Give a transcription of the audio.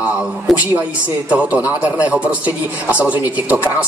Užívají si tohoto nádherného prostředí a samozřejmě těchto krásných.